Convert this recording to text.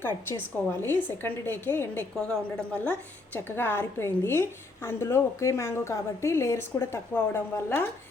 Cut చేసుకోవాలి. Second decay ఎండ ఎక్కువగా ఉండడం వల్ల చక్కగా ఆరిపోయింది. అందులో ఒకే మ్యాంగో కాబట్టి లేయర్స్ కూడా తక్కువ అవడం వల్ల.